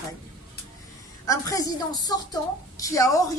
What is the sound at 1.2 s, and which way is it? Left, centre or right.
Speech, centre.